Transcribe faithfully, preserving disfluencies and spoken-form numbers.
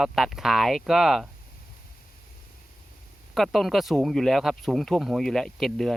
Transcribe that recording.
เราตัดขายก็ ก็ต้นก็สูงอยู่แล้วครับ สูงท่วมหัวอยู่แล้วเจ็ดเดือน